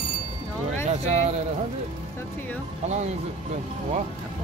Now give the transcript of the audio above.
No You wanna cash out at 100? It's up to you. How long has it been? What?